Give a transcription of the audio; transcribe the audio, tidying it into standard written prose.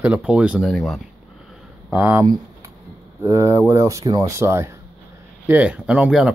Going to poison anyone. What else can I say? Yeah, and I'm going to